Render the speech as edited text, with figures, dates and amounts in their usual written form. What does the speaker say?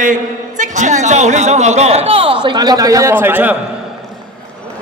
演奏呢首校歌，帶領大家一齊唱。